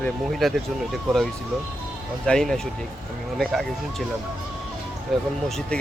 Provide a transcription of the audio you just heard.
মহিলাদের জন্য এটা করা হয়েছিল, আমি জানি না সঠিক, আমি অনেক আগে শুনছিলাম। তো এখন মসজিদ থেকে।